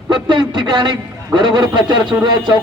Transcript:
प्रत्येक ठिकाणी घरोघर प्रचार सुरू आहे. चौक.